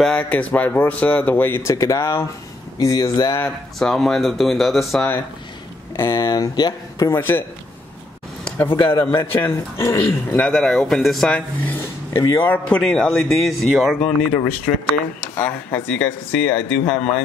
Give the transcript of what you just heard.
Back is vice versa, the way you took it out. Easy as that. So I'm gonna end up doing the other side, and yeah, pretty much it. I forgot to mention, now that I opened this side, if you are putting LEDs, you are gonna need a restrictor. As you guys can see, I do have mine.